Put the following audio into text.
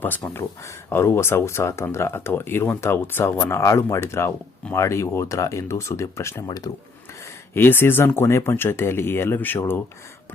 ವಾಪಸ್ ಬಂದರು. ಅವರು ಹೊಸ ಉತ್ಸಾಹ ತಂದ್ರ ಅಥವಾ ಇರುವಂತಹ ಉತ್ಸಾಹವನ್ನು ಹಾಳು ಮಾಡಿ ಹೋದ್ರ ಎಂದು ಸುದೀಪ್ ಪ್ರಶ್ನೆ ಮಾಡಿದರು. ಈ ಸೀಸನ್ ಕೊನೆ ಪಂಚಾಯಿತಿಯಲ್ಲಿ ಈ ಎಲ್ಲ ವಿಷಯಗಳು.